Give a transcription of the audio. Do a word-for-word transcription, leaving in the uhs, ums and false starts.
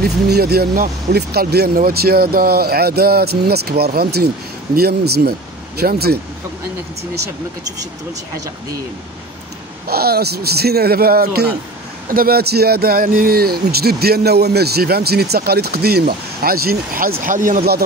اللي في النية ديالنا واللي في القلب ديالنا، وهادشي هذا عادات الناس كبار، فهمتيني، من أيام زمان، فهمتيني. بحكم انك انت شاب ما كتشوفش الطبل شي حاجة قديمة. آه شتينا دابا كاين دابا هادشي هذا يعني من الجدود ديالنا هو ماجي، فهمتيني، التقاليد قديمة عايشين حاليا هاد.